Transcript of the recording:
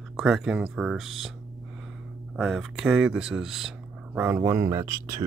Kraken versus IFK. This is round one, match two.